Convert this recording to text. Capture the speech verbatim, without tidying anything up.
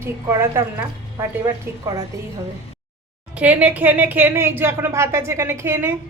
ঠিক করাতাম না, বাট এবার ঠিক করাতেই হবে। খেয়ে নে, খেয়ে নে, খেয়ে নে, এই যে এখনো ভাত আছে এখানে, খেয়ে নে।